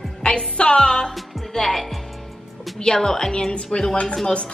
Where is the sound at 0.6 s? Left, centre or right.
Left.